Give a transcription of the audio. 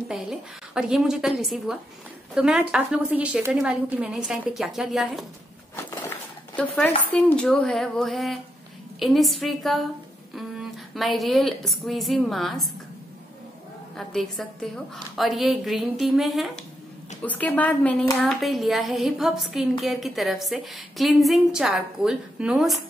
पहले और ये मुझे कल रिसीव हुआ। तो मैं आज आप लोगों से ये शेयर करने वाली हूँ कि मैंने इस टाइम पे क्या क्या लिया है। तो फर्स्ट थिंग जो है वो है इनिस्फ्री का my real squeezy mask, आप देख सकते हो, और ये ग्रीन टी में है। उसके बाद मैंने यहाँ पे लिया है hip hop skin care की तरफ से cleansing charcoal nose.